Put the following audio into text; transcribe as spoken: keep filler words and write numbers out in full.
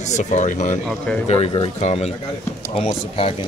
Safari Hunt. Okay. Very, very common. Almost a packing.